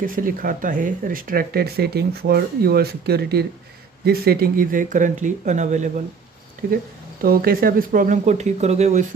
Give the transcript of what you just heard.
कैसे लिखा आता है restricted setting for your security, this setting is a currently unavailable. ठीक है, तो कैसे आप इस प्रॉब्लम को ठीक करोगे वो इस